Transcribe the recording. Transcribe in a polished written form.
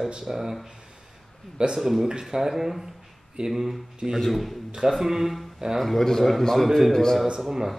Halt bessere Möglichkeiten, eben die Also, Treffen, ja, die Leute sollten nicht so empfindlich sein. Mumble oder was auch immer.